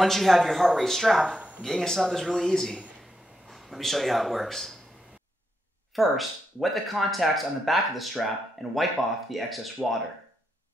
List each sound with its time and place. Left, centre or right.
0.0 s speech: centre
1.2 s speech: right
1.6 s a man's voice: centre
3.4 s speech: centre
5.9 s speech: centre